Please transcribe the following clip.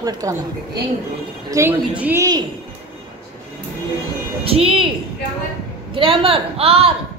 Chocolate का नाम? King. G. G. Grammar. R.